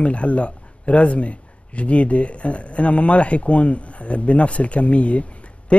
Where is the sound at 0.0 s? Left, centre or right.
Left.